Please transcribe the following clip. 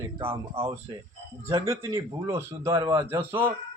કામ આવશે. જગતની ભૂલો સુધારવા જશો.